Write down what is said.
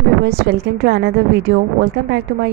Viewers, welcome to another video. Welcome back to my